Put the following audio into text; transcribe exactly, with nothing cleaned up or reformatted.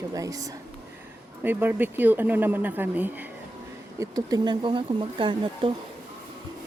Guys. May barbecue, ano naman na kami. Ito, tingnan ko nga kung magkano to.